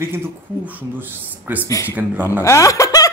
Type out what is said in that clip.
কিন্তু খুব সুন্দর ক্রিসপি চিকেন রান্না করে।